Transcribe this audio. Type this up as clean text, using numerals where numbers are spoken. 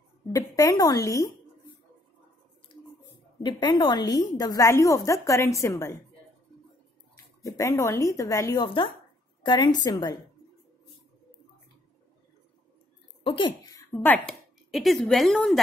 Depend only the value of the current symbol. Depend only the value of the current symbol. Okay, but it is well known